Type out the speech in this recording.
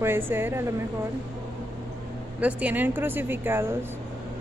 Puede ser, a lo mejor. Los tienen crucificados.